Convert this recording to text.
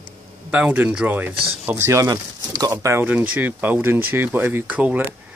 Bowden drives. Obviously I've got a Bowden tube, whatever you call it.